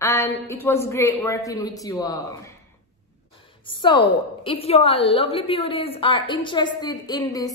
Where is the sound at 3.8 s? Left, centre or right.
Centre.